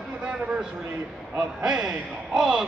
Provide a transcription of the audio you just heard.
Anniversary of Hang On.